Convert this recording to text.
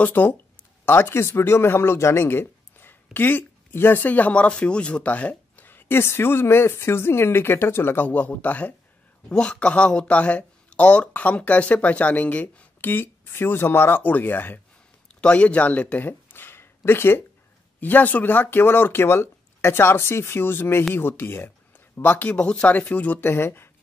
दोस्तों, आज की इस वीडियो में हम लोग जानेंगे कि जैसे यह हमारा फ्यूज होता है, इस फ्यूज में फ्यूजिंग इंडिकेटर जो लगा हुआ होता है वह कहाँ होता है और हम कैसे पहचानेंगे कि फ्यूज हमारा उड़ गया है। तो आइए जान लेते हैं। देखिए, यह सुविधा केवल और केवल HRC fuse में ही होती है। बाकी बहुत सारे फ्यूज होते हैं।